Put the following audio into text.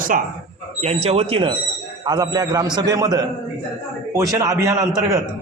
यांच्या वतीनं आज आपल्या ग्रामसभेमध्ये पोषण अभियान अंतर्गत.